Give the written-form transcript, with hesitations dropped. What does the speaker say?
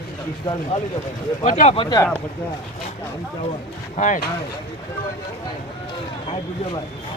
45. 50, 50. 50, 55. 60. 60 રૂપિયા ભાઈ.